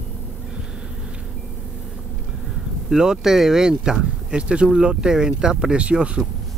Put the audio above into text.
Lote de venta. Este es un lote de venta precioso.